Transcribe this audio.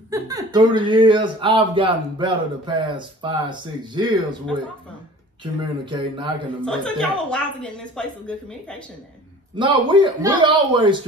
Through the years, I've gotten better the past 5-6 years with communicating. I can admit So it took y'all a while to get in this place of good communication then. No, we always